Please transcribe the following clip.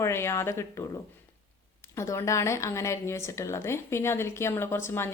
കുഴയാതെ കിട്ടുള്ളൂ. അതുകൊണ്ടാണ് അങ്ങനെ അരിഞ്ഞു വെച്ചിട്ടുള്ളത്. പിന്നെ അതിലേക്ക് നമ്മൾ കുറച്ച് മഞ്ഞൾ.